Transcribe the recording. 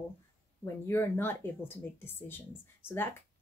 When you're not able to make decisions. So that